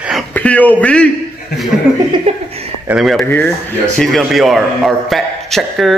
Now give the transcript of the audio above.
POV. And then we have here. Yes, he's gonna be our fact checker.